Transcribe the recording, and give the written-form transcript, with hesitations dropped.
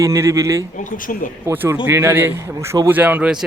নিরিবিলি এবং খুব সুন্দর, প্রচুর গ্রিনারি এবং সবুজায়ন রয়েছে।